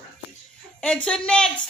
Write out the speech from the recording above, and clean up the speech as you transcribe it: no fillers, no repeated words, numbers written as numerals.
Until next